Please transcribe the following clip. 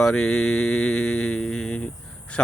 করে।